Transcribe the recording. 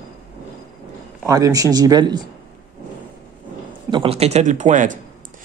غادي نمشي نجيبها ل I. Donc لقيت هاد ال point هذا.